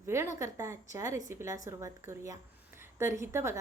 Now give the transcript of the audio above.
वेळ न करता आजच्या रेसिपीला सुरुवात करूया. तर इथं बघा.